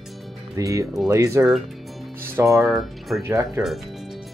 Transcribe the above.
The Laser Star Projector.